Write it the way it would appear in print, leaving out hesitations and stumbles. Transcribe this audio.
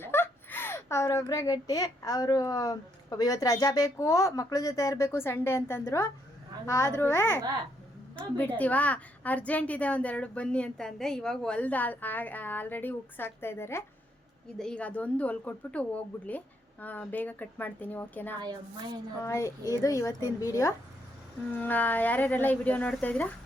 ಅವರೊಬ್ಬರೇ ಗಟ್ಟಿ. ಅವರು ಇವತ್ತು ರಜಾ ಬೇಕು, ಮಕ್ಳ ಜೊತೆ ಇರಬೇಕು ಸಂಡೇ ಅಂತಂದರು. ಆದ್ರೂ ಬಿಡ್ತೀವಾ, ಅರ್ಜೆಂಟ್ ಇದೆ ಒಂದೆರಡು ಬನ್ನಿ ಅಂತ ಅಂದೆ. ಇವಾಗ ಹೊಲ್ದು ಆಲ್ರೆಡಿ ಉಕ್ಸಾಕ್ತಾ ಇದ್ದಾರೆ. ಇದು ಈಗ ಅದೊಂದು ಹೊಲ್ಕೊಟ್ಬಿಟ್ಟು ಹೋಗ್ಬಿಡ್ಲಿ. ಬೇಗ ಕಟ್ ಮಾಡ್ತೀನಿ, ಓಕೆನಾ? ಇದು ಇವತ್ತಿನ ವಿಡಿಯೋ. ಯಾರ್ಯಾರೆಲ್ಲ ಈ ವಿಡಿಯೋ ನೋಡ್ತಾ ಇದ್ದೀರಾ?